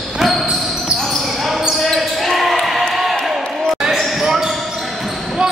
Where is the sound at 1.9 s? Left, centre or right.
Centre.